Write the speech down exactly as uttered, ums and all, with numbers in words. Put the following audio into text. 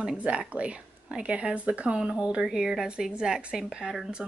Exactly. Like it has the cone holder here, it has the exact same patterns on.